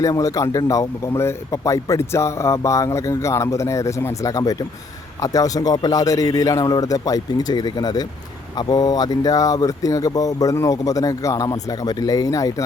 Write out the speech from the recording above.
നമ്മൾ കണ്ടിട്ടുണ്ടാവും. അപ്പോൾ നമ്മൾ ഇപ്പോൾ പൈപ്പ് അടിച്ച ഭാഗങ്ങളൊക്കെ നിങ്ങൾക്ക് കാണുമ്പോൾ തന്നെ ഏകദേശം മനസ്സിലാക്കാൻ പറ്റും. അത്യാവശ്യം കുഴപ്പമില്ലാത്ത രീതിയിലാണ് നമ്മളിവിടുത്തെ പൈപ്പിംഗ് ചെയ്തിരിക്കുന്നത്. അപ്പോൾ അതിന്റെ ആ വൃത്തി നിങ്ങൾക്ക് ഇപ്പോൾ ഇവിടെ നിന്ന് നോക്കുമ്പോൾ തന്നെ നിങ്ങൾക്ക് കാണാൻ മനസ്സിലാക്കാൻ പറ്റും. ലൈനായിട്ട്.